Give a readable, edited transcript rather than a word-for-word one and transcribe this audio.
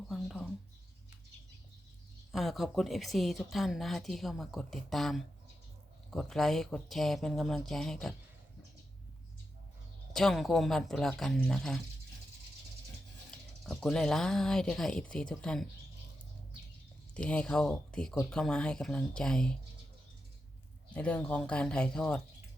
วังทอง ขอบคุณ FC ทุกท่านนะคะ ที่เข้ามากดติดตาม กดไลค์ กดแชร์เป็นกำลังใจให้กับ ช่องโคมพันตุลากันนะคะ ขอบคุณหลายๆด้วยค่ะ FC ทุกท่าน ที่ให้เขาที่กดเข้ามาให้กำลังใจ ในเรื่องของการถ่ายทอด